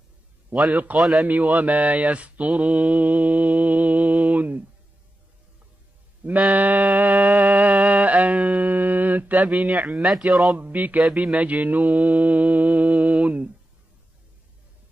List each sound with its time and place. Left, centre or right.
0.9 s speech: centre
1.2 s mantra: right
6.5 s music: right
9.7 s speech: right
9.9 s speech: centre
10.5 s mantra: right